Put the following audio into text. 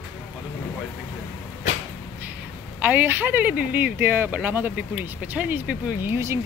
I don't know why you think. I hardly believe there are Ramadan people, but Chinese people using.